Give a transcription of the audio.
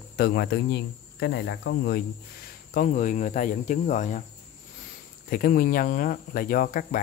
Từ ngoài tự nhiên. Cái này là có người người ta dẫn chứng rồi nha. Thì cái nguyên nhân á, là do các bạn.